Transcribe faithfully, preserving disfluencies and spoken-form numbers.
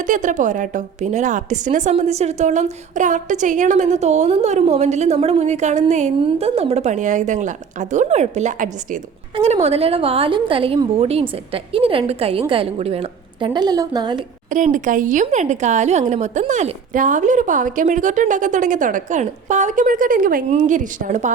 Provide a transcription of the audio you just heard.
അത്ര പോരാട്ടോ. പിന്നെ ഒരു ആർട്ടിസ്റ്റിനെ സംബന്ധിച്ചിടത്തോളം ഒരു ആർട്ട് ചെയ്യണമെന്ന് തോന്നുന്ന ഒരു മൊമെന്റിൽ നമ്മുടെ മുന്നിൽ കാണുന്ന എന്തും നമ്മുടെ പണിയായുധങ്ങളാണ്. അതുകൊണ്ട് കുഴപ്പമില്ല, അഡ്ജസ്റ്റ് ചെയ്തു. അങ്ങനെ മുതലയുടെ വാലും തലയും ബോഡിയും സെറ്റ്. ഇനി രണ്ട് കൈയും കാലും കൂടി വേണം. രണ്ടല്ലല്ലോ, നാല്. രണ്ട് കൈയും രണ്ട് കാലും, അങ്ങനെ മൊത്തം നാല്. രാവിലെ ഒരു പാവയ്ക്ക മെഴുക്കുവരട്ടി ഉണ്ടാക്കാൻ തുടങ്ങിയ തുടക്കമാണ്. പാവയ്ക്ക മെഴുക്കുവരട്ടി എനിക്ക് ഭയങ്കര ഇഷ്ടമാണ്.